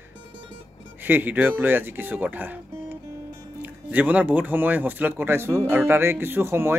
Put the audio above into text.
সেই হৃদয়ক লৈ আজি কিছু কথা। জীৱনৰ বহুত সময় হোষ্টেলত কটাইছোঁ আৰু তাৰে কিছু সময়।